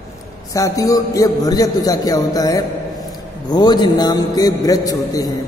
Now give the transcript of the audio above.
साथियों, ये भुर्ज त्वचा क्या होता है? भोज नाम के वृक्ष होते हैं।